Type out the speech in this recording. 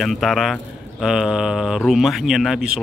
Antara rumahnya Nabi.